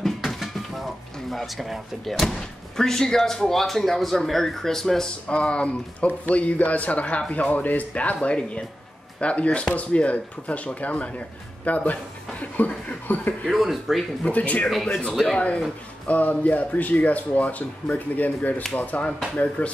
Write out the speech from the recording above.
Well, that's gonna have to do. Appreciate you guys for watching. That was our Merry Christmas. Hopefully you guys had a happy holidays. Bad lighting, Ian. You're supposed to be a professional cameraman here. Bad lighting. You're the one who's breaking with the channel that's dying. Yeah, appreciate you guys for watching. Breaking the game, the greatest of all time. Merry Christmas.